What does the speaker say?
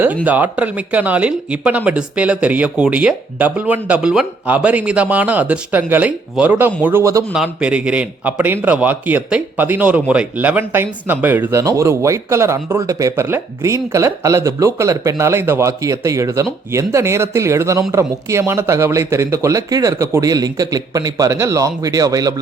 இந்த ஆற்றல் மிக்க நாளில் இப்ப நம்ம டிஸ்பிளேல தெரியக்கூடிய 1111 அபரிமிதமான அதிர்ஷ்டங்களை வருடம் முழுவதும் நான் பெறுகிறேன் அப்படின்ற வாக்கியத்தை 11 முறை 11 டைம்ஸ் நம்ம எழுதணும். ஒரு white colour unruled பேப்பர்ல கிரீன் கலர் அல்லது ப்ளூ கலர் பெண்ணால இந்த வாக்கியத்தை எழுதணும். எந்த நேரத்தில் எழுதணும்ன்ற முக்கியமான தகவலை தெரிந்து கொள்ள கீழே இருக்கக்கூடிய லிங்கை கிளிக் பண்ணி பாருங்க. Long video available.